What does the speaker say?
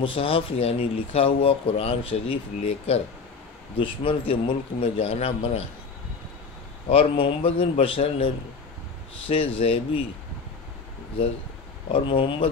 मुसहफ़ यानी लिखा हुआ कुरान शरीफ लेकर दुश्मन के मुल्क में जाना मना है। और मोहम्मद बिन बशर ने से ज़ैबी और मोहम्मद।